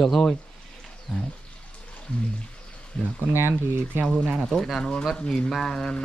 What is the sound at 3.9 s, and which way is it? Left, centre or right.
Speech, right.